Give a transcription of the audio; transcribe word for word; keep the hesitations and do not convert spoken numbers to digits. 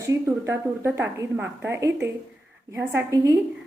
अशी तूर्तातूर्त ताकीद मागता येते. ह्यासाठीही.